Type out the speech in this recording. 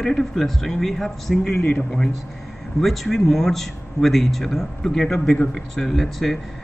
Iterative clustering, we have single data points which we merge with each other to get a bigger picture. Let's say